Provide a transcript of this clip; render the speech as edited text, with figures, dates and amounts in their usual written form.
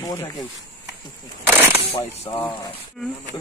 4 seconds. भाई साहब।